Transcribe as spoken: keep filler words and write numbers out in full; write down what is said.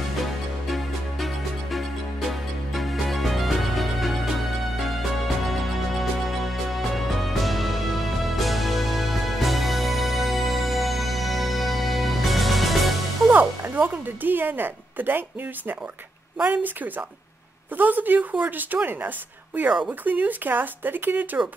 Hello, and welcome to D N N, the Dank News Network. My name is Kuzon. For those of you who are just joining us, we are a weekly newscast dedicated to reporting.